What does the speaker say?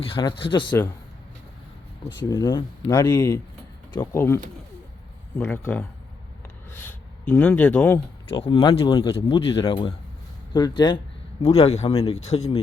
하나 터졌어요. 보시면은 날이 조금 뭐랄까 있는데도 조금 만져보니까 좀 무디더라고요. 그럴 때 무리하게 하면 이렇게 터집니다.